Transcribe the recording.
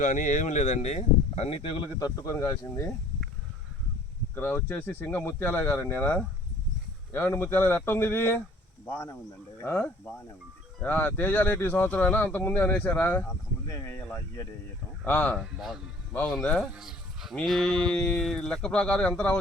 కానీ ఏమి లేదండి, అన్ని తెగులకి తట్టుకొని కాసింది. ఇక్కడ వచ్చేసి సింగ ముత్యాల గారండి. ఏనా ఏమండి ముత్యాల గారు, ఎట్టుంది ఇది? బాగానే ఉందండి. ఆ? బాగానే ఉంది. తేజాలేటి ఈ సంవత్సరం అయినా అంతకుముందే అనేసారా? అంతకుముందు ఏం వేయాల, ఇయ్యడు వేయటం. బాగుంది. బాగుందా? మీ లెక్క ప్రకారం ఎంత రావచ్చు?